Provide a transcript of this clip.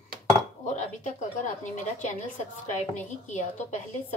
और अभी तक अगर आपने मेरा चैनल सब्सक्राइब नहीं किया तो पहले।